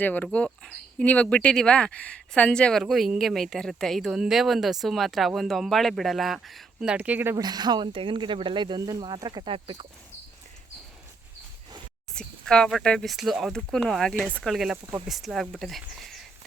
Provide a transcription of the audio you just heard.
ಸಂಜೆವರೆಗೂ. ಇನ್ನಿವಾಗ ಬಿಟ್ಟಿದ್ದೀವ, ಸಂಜೆವರೆಗೂ ಹಿಂಗೆ ಮೇಯ್ತಾ ಇರುತ್ತೆ. ಇದೊಂದೇ ಒಂದು ಹಸು ಮಾತ್ರ ಒಂದು ಒಂಬಾಳೆ ಬಿಡಲ್ಲ, ಒಂದು ಅಡಿಕೆ ಗಿಡ ಬಿಡಲ್ಲ, ಒಂದು ತೆಂಗಿನ ಗಿಡ ಬಿಡಲ್ಲ. ಇದೊಂದನ್ನು ಮಾತ್ರ ಕಟ್ಟಾಕಬೇಕು. ಸಿಕ್ಕಾಪಟ್ಟೆ ಬಿಸಿಲು, ಅದಕ್ಕೂ ಆಗಲೇ ಹಸುಗಳಿಗೆಲ್ಲ ಪಾಪ ಬಿಸಿಲು ಆಗ್ಬಿಟ್ಟಿದೆ.